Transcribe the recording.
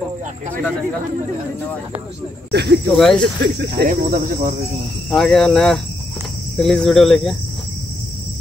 तो गाइस आ गया नया रिलीज वीडियो लेके।